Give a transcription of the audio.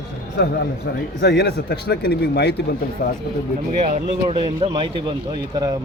Sir, ಅಲ್ಲ sir, sir, ಏನೇ sir, ತಕ್ಷಣಕ್ಕೆ ನಿಮಗೆ ಮಾಹಿತಿ ಬಂತಲ್ಲ ಸರ್ ಆಸ್ಪತ್ರೆ? ನಮಗೆ ಅರ್ಲುಗೋಡೆಯಿಂದ ಮಾಹಿತಿ ಬಂತು ಈ ಥರ.